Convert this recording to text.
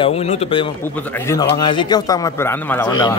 A un minuto pedimos pupusas. Ay, si nos van a decir que estamos esperando, mala onda, va.